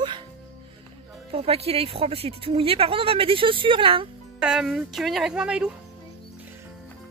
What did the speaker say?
Pour pas qu'il ait froid parce qu'il était tout mouillé. Par contre, on va mettre des chaussures là. Tu veux venir avec moi, Maïlou?